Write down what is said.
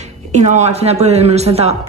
Y no, al final pues me lo saltaba.